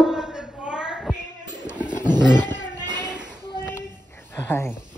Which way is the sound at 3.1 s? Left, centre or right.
Centre.